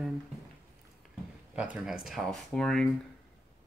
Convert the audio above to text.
Bathroom has tile flooring.